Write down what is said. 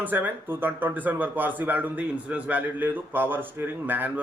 7, 2027 వరకు RC valid ఉంది. Insurance valid లేదు. Power steering, manual.